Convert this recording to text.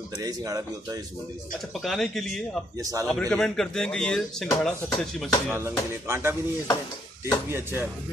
दरियाई सिंघाड़ा भी होता है, ये समुद्री। अच्छा, पकाने के लिए आप ये सालन रिकमेंड करते हैं कि ये सिंघाड़ा सबसे अच्छी मछली है। सालन के लिए कांटा भी नहीं है इसमें, टेस्ट भी अच्छा है।